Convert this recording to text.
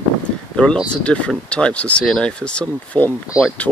There are lots of different types of Ceanothus. Some form quite tall